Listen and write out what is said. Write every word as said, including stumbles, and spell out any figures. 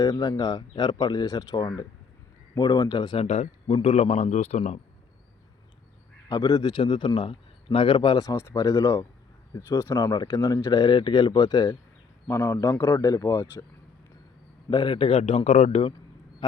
విధంగా ఏర్పాట్లు చేశారు చూడండి. మూడు వంతెనల సెంటర్ గుంటూరులో మనం చూస్తున్నాం. అభివృద్ధి చెందుతున్న నగరపాలక సంస్థ పరిధిలో ఇది చూస్తున్నాం అన్నమాట. కింద నుంచి డైరెక్ట్గా వెళ్ళిపోతే మనం డొంక రోడ్డు వెళ్ళిపోవచ్చు. డైరెక్ట్గా డొంక రోడ్డు.